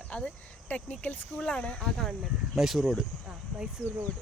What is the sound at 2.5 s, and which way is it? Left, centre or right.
Speech, centre.